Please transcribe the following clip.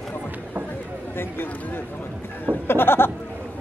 Thank you.